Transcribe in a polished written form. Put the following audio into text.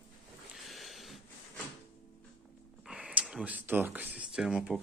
Ось так система.